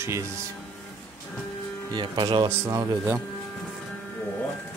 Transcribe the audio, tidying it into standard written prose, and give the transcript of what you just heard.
Ездить. Я, пожалуй, остановлю, да? О.